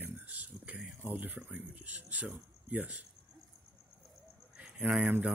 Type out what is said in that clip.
This, okay, all different languages. So, yes. And I am Don.